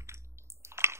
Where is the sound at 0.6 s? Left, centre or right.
Right.